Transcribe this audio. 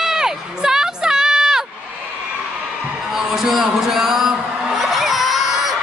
30。我是胡世阳。